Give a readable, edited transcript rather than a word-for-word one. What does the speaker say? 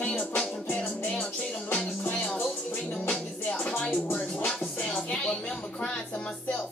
Can't approach him, pat him down, treat him like a clown. Bring the movies out, fireworks, watch the sound. Remember crying to myself.